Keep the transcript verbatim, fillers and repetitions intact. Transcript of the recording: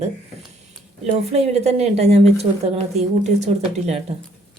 Law ഫ്ലെയിമിൽ തന്നെ കേട്ടോ ഞാൻ വെച്ച് കൊടുത്തേക്കണം, തീ കൂട്ടി വെച്ച് കൊടുത്തിട്ടില്ല കേട്ടോ.